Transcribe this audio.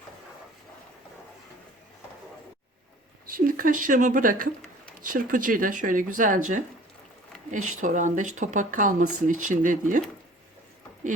Şimdi kaşığımı bırakıp çırpıcıyla şöyle güzelce eşit oranda, hiç topak kalmasın içinde diye.